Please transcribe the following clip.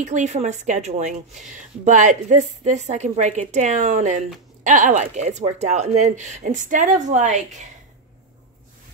Weekly for my scheduling, but this I can break it down, and I like it. It's worked out. And then instead of like